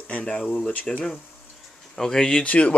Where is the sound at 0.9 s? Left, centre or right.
Left.